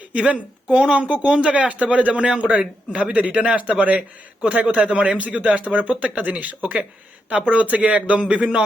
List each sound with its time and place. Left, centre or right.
0.1 s speech: right